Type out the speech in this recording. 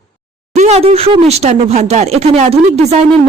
দি আদর্শ মিষ্টান্ন ভান্ডার, এখানে আধুনিক ডিজাইনের।